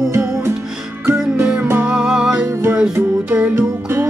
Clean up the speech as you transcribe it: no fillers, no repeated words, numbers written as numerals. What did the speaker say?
Când nemai văzute lucruri.